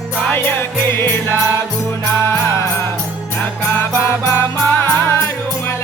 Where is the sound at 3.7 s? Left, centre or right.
Left.